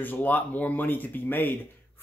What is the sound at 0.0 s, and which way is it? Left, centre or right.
Speech, left.